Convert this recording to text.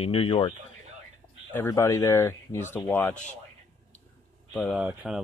New York. Everybody there needs to watch, but kind of.